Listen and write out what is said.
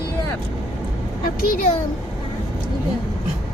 ยบ เอาที่เดิม ที่เดิม